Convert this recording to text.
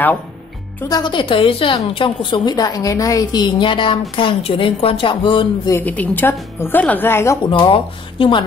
Chúng ta có thể thấy rằng trong cuộc sống hiện đại ngày nay thì nha đam càng trở nên quan trọng hơn về cái tính chất rất là gai góc của nó, nhưng mà.